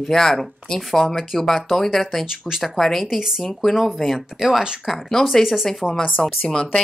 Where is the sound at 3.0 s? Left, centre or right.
Centre.